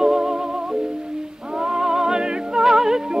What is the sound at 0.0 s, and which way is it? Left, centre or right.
Music, centre.